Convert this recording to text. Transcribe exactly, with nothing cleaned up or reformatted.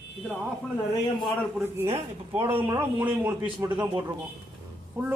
இதில் ஆஃபில் நிறைய மாடல் இருக்குங்க. இப்போ போடுறது மூணே மூணு பீஸ் மட்டும் தான் போட்டிருக்கோம். ஃபுல்லு.